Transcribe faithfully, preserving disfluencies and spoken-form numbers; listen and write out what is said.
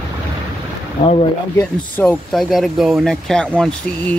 All right, I'm getting soaked. I gotta go, and that cat wants to eat.